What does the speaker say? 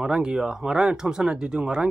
ང་རང་གི་ཡ་ང་རང་ཡང་ཁྲོམ་ས་ན་བསྡད་དུས་ང་རང་